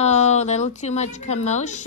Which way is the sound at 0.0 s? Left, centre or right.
Left.